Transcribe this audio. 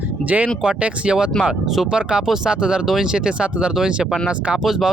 Jain cortex Yavatmal super कापूस 7200 ते 7250 कापूस भाव.